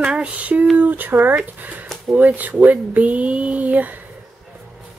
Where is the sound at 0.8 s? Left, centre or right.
Right.